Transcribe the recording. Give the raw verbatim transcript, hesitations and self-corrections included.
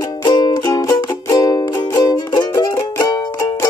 (no speech)